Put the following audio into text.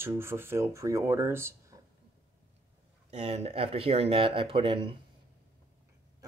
To fulfill pre-orders. And after hearing that, I put in